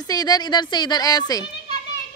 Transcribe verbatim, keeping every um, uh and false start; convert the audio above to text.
से इधर, इधर से इधर, ऐसे।